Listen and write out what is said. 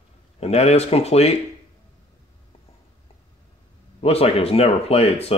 And that is complete. Looks like it was never played, so.